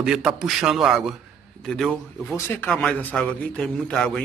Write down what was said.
Poder tá puxando água, entendeu? Eu vou secar mais essa água aqui, tem muita água ainda.